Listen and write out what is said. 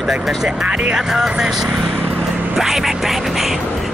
ただきましてありがとうございました。バイバイバイバイバイ。